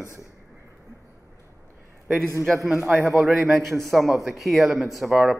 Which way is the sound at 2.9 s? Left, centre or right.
Right.